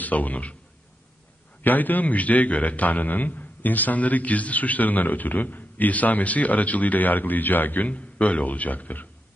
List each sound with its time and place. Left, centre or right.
0.0 s a man's voice: left
1.6 s a man's voice: left